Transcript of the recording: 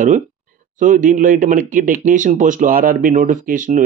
So దీంట్లో అయితే మనకి టెక్నీషియన్ పోస్టులు ఆర్ఆర్బి నోటిఫికేషన్.